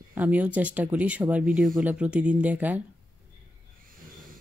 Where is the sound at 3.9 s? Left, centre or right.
Right.